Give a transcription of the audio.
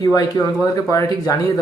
Q, I, Q, আমি তোমাদেরকে পরে ঠিক জানিয়ে দেবো।